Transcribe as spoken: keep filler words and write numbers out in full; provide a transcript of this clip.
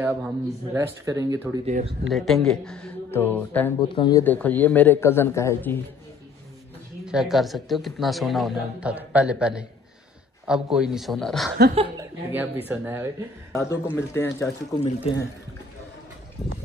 अब हम रेस्ट करेंगे, थोड़ी देर लेटेंगे, तो टाइम बहुत कम। ये देखो, ये मेरे कज़न का है जी, चेक कर सकते हो कितना सोना होना था पहले पहले, अब कोई नहीं सोना रहा। अब भी सोना है। दादू को मिलते हैं, चाचू को मिलते हैं।